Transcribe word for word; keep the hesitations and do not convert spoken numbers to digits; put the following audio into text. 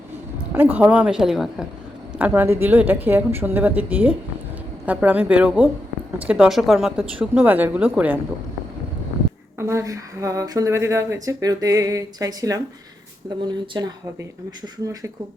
মানে ঘরোয়া মেশালি মাখা। আলপনাদি দিল, এটা খেয়ে এখন সন্ধেবাতি দিয়ে তারপর আমি বেরোবো। আজকে দশকর্মা তো শুকনো বাজারগুলো করে আনবো। আমার সন্ধেবাতি দেওয়া হয়েছে, বেরোতে চাইছিলাম কিন্তু মনে হচ্ছে না হবে। আমার শ্বশুরমশাই খুব।